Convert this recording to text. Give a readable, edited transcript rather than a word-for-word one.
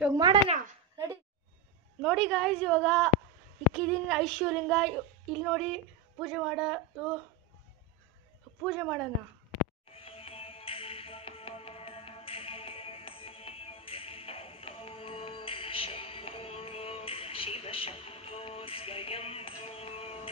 ಇವಾಗ ಮಾಡೋಣ ರೆಡಿ. ನೋಡಿ ಗಾಯ್ಸ್, ಇವಾಗ ಇಕ್ಕಿದ್ದೀನಿ ಐಶಿವಲಿಂಗ. ಇಲ್ಲಿ ನೋಡಿ ಪೂಜೆ ಮಾಡೋದು, ಪೂಜೆ ಮಾಡೋಣ. ಶಿವ ಶಂಭೋ ಸ್ವಯಂಭೋ.